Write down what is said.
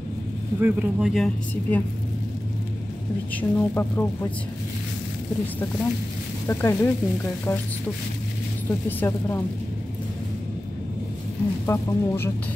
Выбрала я себе ветчину попробовать 300 грамм. Такая легенькая, кажется, тут 150 грамм. Папа может.